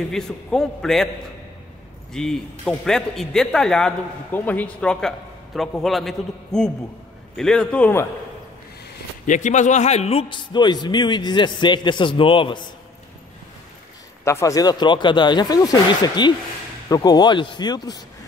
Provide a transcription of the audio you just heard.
Serviço completo e detalhado de como a gente troca o rolamento do cubo. Beleza, turma? E aqui mais uma Hilux 2017 dessas novas. Tá fazendo a troca da... Já fez um serviço aqui, trocou óleos, filtros.